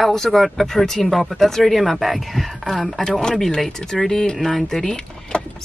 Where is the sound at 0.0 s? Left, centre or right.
Centre.